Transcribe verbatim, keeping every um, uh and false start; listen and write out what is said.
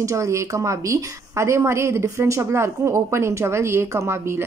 Interval a comma b. அதே மாதிரியே இது டிஃப்ரென்ஷியபிளாக இருக்கும் open interval ஏ கமா பியில்.